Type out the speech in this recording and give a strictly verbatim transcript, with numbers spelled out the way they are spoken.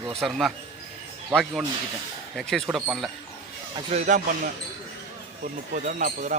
ஒசரம் தான் வாக்கிங் ஒன்று நிற்கிட்டேன். எக்ஸசைஸ் கூட பண்ணல. ஆக்சுவலாக இதான் பண்ணுவேன். ஒரு முப்பது தடவை நாற்பது தடவை.